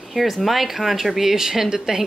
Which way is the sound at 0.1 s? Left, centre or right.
Centre.